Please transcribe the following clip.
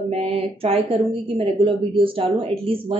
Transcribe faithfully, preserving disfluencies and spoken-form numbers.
मैं ट्राई करूँगी कि मैं रेगुलर वीडियोस डालूँ, at least one.